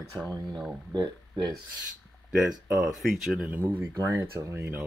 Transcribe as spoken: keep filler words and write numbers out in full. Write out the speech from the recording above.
Torino that that's that's uh featured in the movie Gran Torino.